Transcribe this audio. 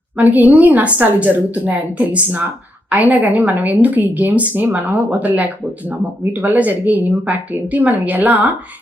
మనకి ఎన్ని నష్టాలు జరుగుతున్నాయని తెలిసినా అయినా కానీ మనం ఎందుకు ఈ గేమ్స్ని మనం వదలలేకపోతున్నాము? వీటి వల్ల జరిగే ఇంపాక్ట్ ఏంటి? మనం ఎలా